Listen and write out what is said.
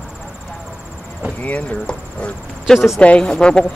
A hand or Just a stay, a verbal.